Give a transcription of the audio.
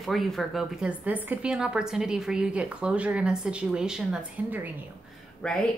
For you, Virgo, because this could be an opportunity for you to get closure in a situation that's hindering you, right?